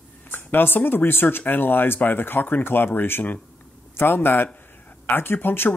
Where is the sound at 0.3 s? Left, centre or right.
Left.